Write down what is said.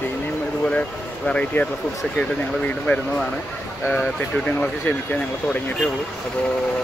ഇനിയും ഇതുപോലെ വെറൈറ്റി ആയിട്ടുള്ള ഫുഡ്സൊക്കെ ആയിട്ട് ഞങ്ങൾ വീണ്ടും വരുന്നതാണ്. തെറ്റുകുറ്റങ്ങളൊക്കെ ക്ഷമിക്കുക, ഞങ്ങൾ തുടങ്ങിയിട്ടേ ഉള്ളൂ. അപ്പോൾ.